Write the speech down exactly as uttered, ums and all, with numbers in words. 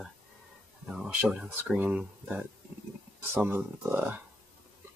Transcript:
You know, I'll show it on the screen that some of the